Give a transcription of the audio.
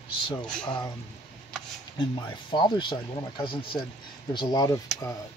So, in my father's side, one of my cousins said there was a lot of